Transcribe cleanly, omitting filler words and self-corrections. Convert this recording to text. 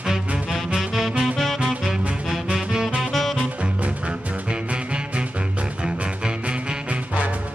(no speech)